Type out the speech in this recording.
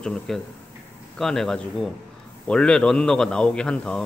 좀 이렇게 까내 가지고 원래 런너가 나오게 한 다음.